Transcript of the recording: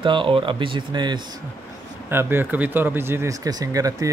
और अभिजीत ने कविता और अभिजीत इसके सिंगर।